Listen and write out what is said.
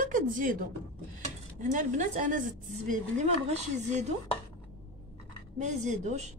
كتزيدوا. هنا البنات أنا زدت الزبيب، اللي ما بغاش يزيدوا ما يزيدوش.